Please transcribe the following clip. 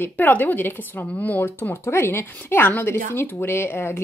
Però devo dire che sono molto molto carine e hanno delle finiture.